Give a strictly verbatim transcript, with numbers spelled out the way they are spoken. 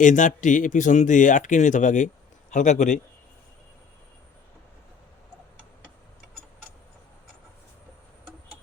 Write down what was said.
এই নাটটি পিছন দিয়ে আটকে নিতে হবে আগে হালকা করে।